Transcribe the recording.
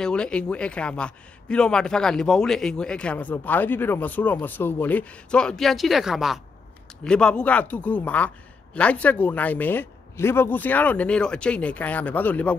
ကိုလည်းအိမ်ကွင်းအခါမှာပြီးတော့မှတစ်ဖက်ကလီဗာပူးလည်းအိမ်ကွင်းအခါမှာဆိုတော့ဘာပဲဖြစ်ဖြစ်တော့မဆိုးတော့မဆိုးဘူးပေါ့လေ။ဆိုတော့ပြန်ကြည့်တဲ့အခါမှာလီဗာပူးကသူ့ group မှာ Leipzig ကိုနိုင်မယ်။လီဗာကူဆင်ကတော့နည်းနည်းတော့အကျိတ်နဲ့ကန်ရမယ်။ဘာလို့လီဗာ